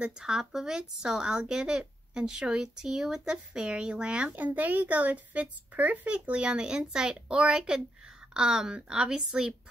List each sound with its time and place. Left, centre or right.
0.2 s speech: centre
4.4 s a child's voice: right; by 9.5 s centre